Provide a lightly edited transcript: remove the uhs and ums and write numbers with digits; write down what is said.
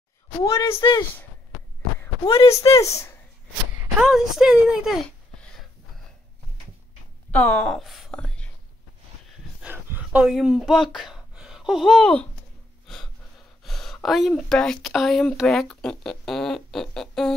What is this? What is this? How is he standing like that? Oh, fudge. I am back. Oh, ho. I am back. I am back.